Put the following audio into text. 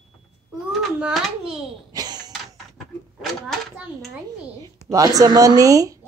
Ooh, money. Lots of money. Lots of money?